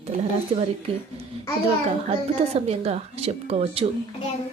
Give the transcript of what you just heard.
తులారాశి వారికి ఇది ఒక అద్భుత సమయంగా చెప్పుకోవచ్చు.